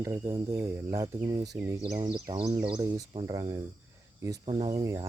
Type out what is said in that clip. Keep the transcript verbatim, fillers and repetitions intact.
வந்து எல்லாத்துக்குமே யூஸ். இன்றைக்கிலாம் வந்து டவுனில் கூட யூஸ் பண்ணுறாங்க. இது யூஸ் பண்ணாதவங்க யார்.